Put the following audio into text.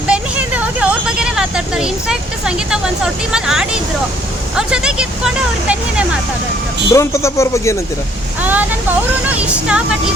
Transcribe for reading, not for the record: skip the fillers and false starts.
ಬೆನ್ನ ಹಿಂದೆ ಹೋಗಿ ಅವ್ರ ಬಗ್ಗೆನೇ ಮಾತಾಡ್ತಾರೆ. ಇನ್ಫ್ಯಾಕ್ಟ್ ಸಂಗೀತ ಒಂದ್ಸ ಅವ್ರ ಟೀಮಲ್ಲಿ ಆಡಿದ್ರು, ಅವ್ರ ಜೊತೆ ಕಿತ್ಕೊಂಡು ಅವ್ರ ಬೆನ್ನ ಹಿಂದೆ ಮಾತಾಡೋದು. ಡ್ರೋನ್ ಪ್ರತಾಪ್ ಅವ್ರ ಬಗ್ಗೆ ಏನಂತೀರಾ? ನನ್ಗೆ ಅವರು ಇಷ್ಟ, ಬಟ್.